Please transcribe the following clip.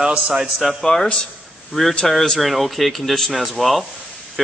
Side step bars. Rear tires are in okay condition as well.